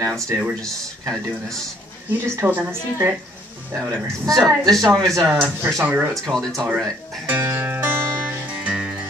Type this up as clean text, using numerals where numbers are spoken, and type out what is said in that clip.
Announced it. We're just kind of doing this. You just told them a secret. Yeah, whatever. So, this song is the first song we wrote. It's called It's Alright.